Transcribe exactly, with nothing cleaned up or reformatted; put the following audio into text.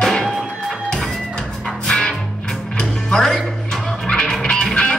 Murray?